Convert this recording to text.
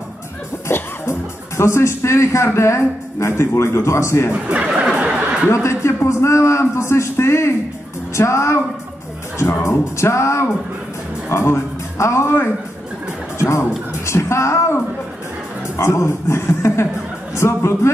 To seš ty, Richarde? Ne, ty vole, kdo to asi je? Jo, teď tě poznávám, to seš ty. Čau. Čau. Čau. Ahoj. Ahoj. Čau. Čau. Ahoj. Co blbne?